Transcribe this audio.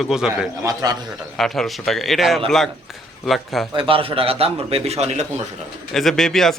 গোজাবে। হ্যাঁ, মাত্র 1800 টাকা। 1800 টাকা। এটা ব্ল্যাক লাক্ষা। ওই 1200 টাকা দাম, বেবি সহ নিলে 1500 টাকা। এই যে বেবি আছে।